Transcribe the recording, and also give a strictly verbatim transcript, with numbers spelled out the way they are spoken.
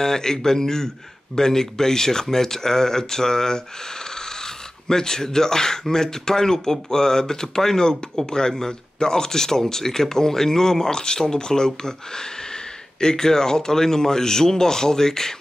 Uh, ik ben nu ben ik bezig met uh, het... Uh, met de, met de puinhoop op, uh, met de puinhoop opruimen. De achterstand. Ik heb een enorme achterstand opgelopen. Ik uh, had alleen nog maar zondag had ik.